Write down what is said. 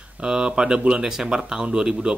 pada bulan Desember tahun 2020.